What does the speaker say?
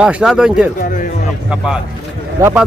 Castrado ou inteiro? Capado. Dá pra